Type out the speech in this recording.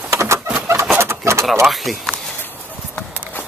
Que trabaje.